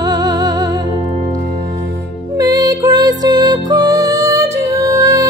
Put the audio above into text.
May Christ who called you